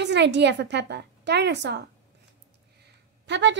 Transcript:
Here's an idea for Peppa. Dinosaur. Peppa.